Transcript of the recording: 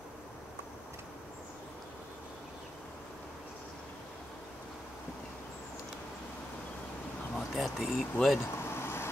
How about that? They eat wood.